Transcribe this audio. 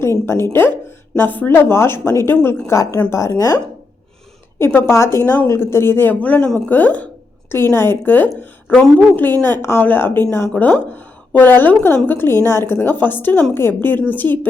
Clean பண்ணிவிட்டு நான் ஃபுல்லாக வாஷ் பண்ணிவிட்டு உங்களுக்கு காட்டுறேன் பாருங்கள். இப்போ பார்த்தீங்கன்னா உங்களுக்கு தெரியுது எவ்வளோ நமக்கு க்ளீனாக இருக்குது. ரொம்பவும் க்ளீனாக ஆகலை அப்படின்னா கூட ஓரளவுக்கு நமக்கு க்ளீனாக இருக்குதுங்க. ஃபஸ்ட்டு நமக்கு எப்படி இருந்துச்சு, இப்போ